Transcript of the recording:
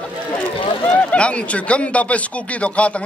Nang chukam da pe school ki do ka tang.